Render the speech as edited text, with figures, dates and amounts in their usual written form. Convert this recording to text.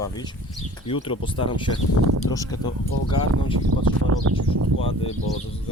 Bawić. Jutro postaram się troszkę to ogarnąć i chyba trzeba robić już odkłady, bo ze względu